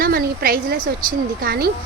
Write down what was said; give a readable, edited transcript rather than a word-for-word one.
మనకి ప్రైజ్లెస్ వచ్చింది కానీ.